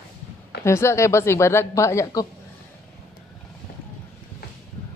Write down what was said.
Nasa kay basig badagma niya ko.